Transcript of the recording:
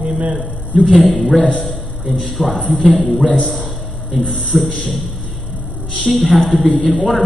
Amen. You can't rest in strife. You can't rest in friction. Sheep have to be, in order